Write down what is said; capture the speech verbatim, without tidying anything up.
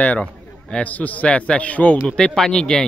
É sucesso, é show, não tem pra ninguém.